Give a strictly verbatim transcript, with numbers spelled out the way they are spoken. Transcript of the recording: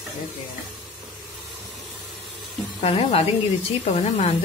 பாருங்க, வதங்கிடுச்சு. இப்போ வந்து நம்ம அந்த